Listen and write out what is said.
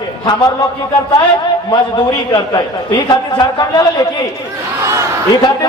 हमर लोग की करता है? मजदूरी करता है। तो ई खातिर झारखंड ले लेलिए की? ई खातिर।